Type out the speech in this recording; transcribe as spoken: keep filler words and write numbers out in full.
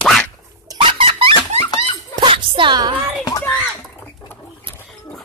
Popstar.